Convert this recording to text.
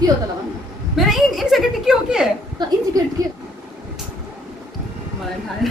के हो त ल भन्नु? मेरो इन्सेक्युरिटी के हो के? इन्सेक्युरिटी के? मलाई थाहा।